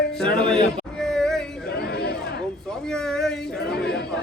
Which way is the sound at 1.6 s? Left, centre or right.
Left.